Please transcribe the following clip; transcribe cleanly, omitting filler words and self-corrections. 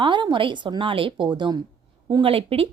6 முறை சொன்னாலே போதும். உங்களை பிடித்த.